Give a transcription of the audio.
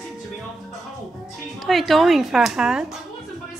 What are you doing, Farhad?